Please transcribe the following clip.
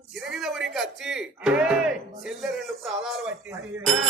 గిరగిర ఉరికి వచ్చి చెల్లె రెండు ప్రాణాలు పట్టింది.